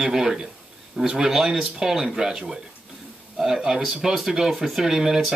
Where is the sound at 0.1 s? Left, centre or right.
Centre.